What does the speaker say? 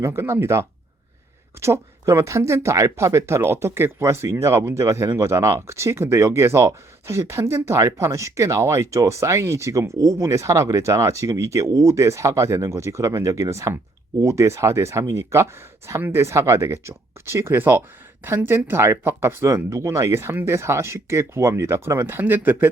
끝납니다. 그쵸? 그러면 탄젠트 알파 베타를 어떻게 구할 수 있냐가 문제가 되는 거잖아. 그치? 근데 여기에서 사실 탄젠트 알파는 쉽게 나와 있죠. 사인이 지금 5분의 4라 그랬잖아. 지금 이게 5대 4가 되는 거지. 그러면 여기는 3. 5대 4대 3이니까 3대 4가 되겠죠. 그치? 그래서 탄젠트 알파 값은 누구나 이게 3대 4 쉽게 구합니다. 그러면 탄젠트